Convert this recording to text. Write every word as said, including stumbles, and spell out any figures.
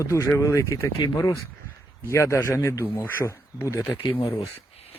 Дуже великий такий мороз. Я навіть не думав, що буде такий мороз.